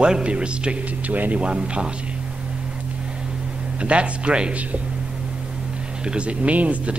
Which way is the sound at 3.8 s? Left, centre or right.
Right.